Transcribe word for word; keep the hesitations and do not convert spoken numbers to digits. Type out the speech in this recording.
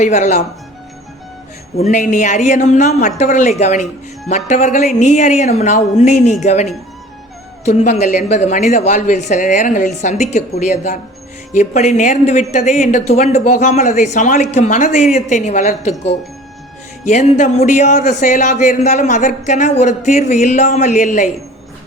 வரலாம். உன்னை நீ அறியணும்னா மற்றவர்களை கவனி, மற்றவர்களை நீ அறியணும்னா உன்னை நீ கவனி. துன்பங்கள் என்பது மனித வாழ்வில் சில நேரங்களில் சந்திக்கக்கூடியதுதான். இப்படி நேர்ந்து விட்டதே என்று துவண்டு போகாமல் அதை சமாளிக்கும் மனதைரியத்தை நீ வளர்த்துக்கோ. எந்த முடியாத செயலாக இருந்தாலும் அதற்கென ஒரு தீர்வு இல்லாமல் இல்லை.